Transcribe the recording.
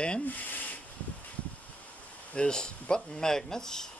Then is button magnets.